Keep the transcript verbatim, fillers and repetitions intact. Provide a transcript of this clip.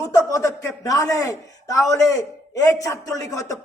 দ্রুত পদক্ষেপ না নেয়, তাহলে এই ছাত্রলীগ হয়তো।